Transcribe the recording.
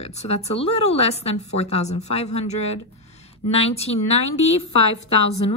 So that's a little less than 4,500. 1990, 5,001.